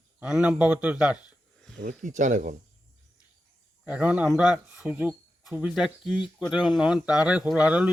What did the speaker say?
আমার নাম ভগত দাস। আপনারা কি চান এখন? এখন আমরা সুযোগ সুবিধা কি করে নন তারে হোলার।